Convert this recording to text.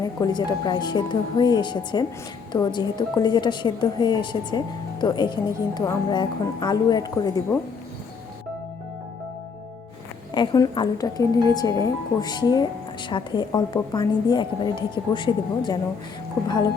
কলিজাটা প্রায় সেদ্ধ হয়ে এসেছে। তো যেহেতু কলিজাটা সেদ্ধ হয়ে এসেছে, তো এখানে কিন্তু আমরা এখন আলু অ্যাড করে দিব। এখন আলুটাকে নেড়ে চেড়ে কষিয়ে সাথে অল্প পানি দিয়ে একেবারে ঢেকে বসিয়ে দেবো, যেন খুব ভালো।